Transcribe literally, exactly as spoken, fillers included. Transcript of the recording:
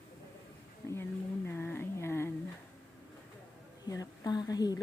Ayan muna. Ayan. Hirap, nakakahilo.